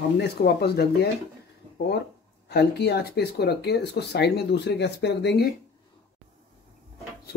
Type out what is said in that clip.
हमने इसको वापस ढक दिया है और हल्की आंच पे इसको रख के इसको साइड में दूसरे गैस पे रख देंगे।